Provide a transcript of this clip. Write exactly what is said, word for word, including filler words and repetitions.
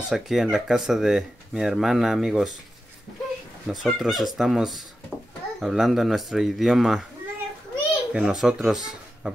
Aquí en la casa de mi hermana, amigos. Nosotros estamos hablando nuestro idioma que nosotros.